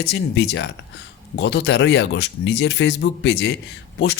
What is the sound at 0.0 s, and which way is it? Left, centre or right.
Speech, left.